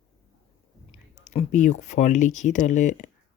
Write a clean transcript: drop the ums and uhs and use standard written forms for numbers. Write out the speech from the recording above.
বিয়োগফল লিখি, তাহলে।